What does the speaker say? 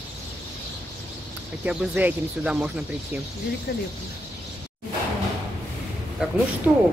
Хотя бы за этим сюда можно прийти. Великолепно. Так, ну что,